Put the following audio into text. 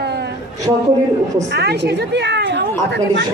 সকলের উপস্থিতিতে আপনাদের।